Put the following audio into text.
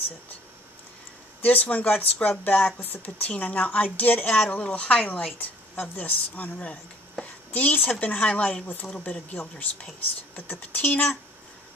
It. This one got scrubbed back with the patina. Now I did add a little highlight of this on a rag. These have been highlighted with a little bit of Gilder's paste, but the patina,